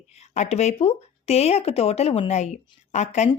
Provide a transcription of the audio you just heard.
అటువైపు తేయాకు తోటలు ఉన్నాయి. ఆ కంచె.